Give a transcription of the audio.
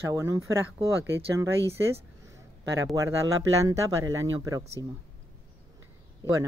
O en un frasco a que echen raíces para guardar la planta para el año próximo. Bueno.